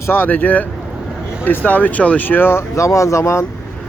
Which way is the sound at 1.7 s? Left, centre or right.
Left.